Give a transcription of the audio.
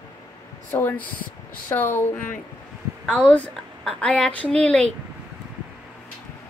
So I actually like.